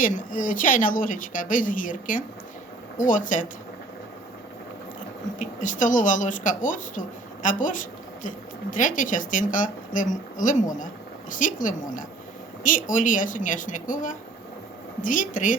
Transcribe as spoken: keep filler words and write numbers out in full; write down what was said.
Чайна ложечка без гірки, оцет, столова ложка оцту або ж третя частинка лимона, сік лимона. І олія соняшникова дві-три.